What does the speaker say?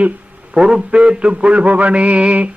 பொறுப்பேற்றுக் கொள்பவனே.